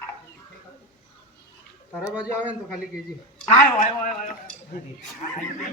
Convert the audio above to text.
તારા બાજુ આવે ને તો ખાલી કહેજે. આયો આયો આયો આયો.